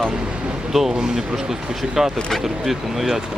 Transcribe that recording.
Довго мені прийшлось почекати, потерпіти, ну я.